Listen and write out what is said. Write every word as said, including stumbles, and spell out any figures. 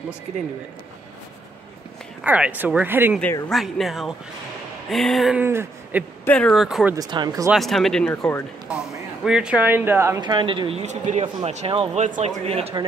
Let's get into it. Alright, so we're heading there right now, and it better record this time, because last time it didn't record. Oh man. We're trying to, I'm trying to do a YouTube video for my channel of what it's like to be in a tornado.